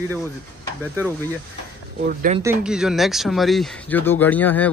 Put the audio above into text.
है वो बेहतर हो गई है। और डेंटिंग की जो नेक्स्ट हमारी जो दो गाड़ियां हैं।